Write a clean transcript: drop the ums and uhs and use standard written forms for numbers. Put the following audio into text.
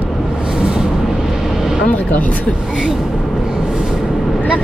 Andere kant.